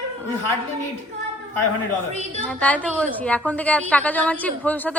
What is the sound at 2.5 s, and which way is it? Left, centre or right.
A woman's voice, centre.